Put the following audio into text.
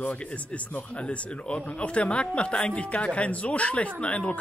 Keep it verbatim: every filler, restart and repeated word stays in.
Sorge, es ist noch alles in Ordnung. Auch der Markt macht eigentlich gar keinen so schlechten Eindruck.